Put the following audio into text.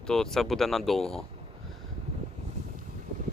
То це буде надовго.